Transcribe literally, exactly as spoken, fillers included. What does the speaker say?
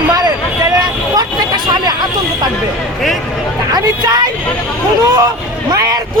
মারে, তাহলে প্রত্যেকটা স্বামী আতঙ্ক থাকবে। আমি চাই কোনো মায়ের।